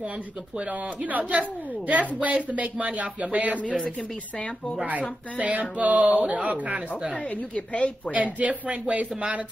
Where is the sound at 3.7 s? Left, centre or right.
Centre.